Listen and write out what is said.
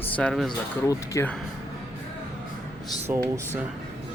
Сервіс, закрутки, соуси.